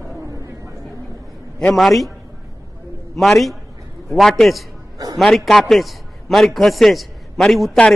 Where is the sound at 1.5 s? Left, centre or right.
Centre.